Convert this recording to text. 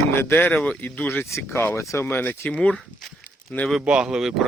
Дерево і дуже цікаве. Це в мене Тімур, невибагливий.